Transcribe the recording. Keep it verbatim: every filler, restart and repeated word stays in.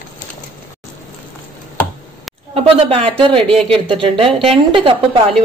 അപ്പോൾ അത് ബാറ്റർ റെഡിയാക്കി എടുത്തിട്ടുണ്ട്. രണ്ട് കപ്പ് പാല്.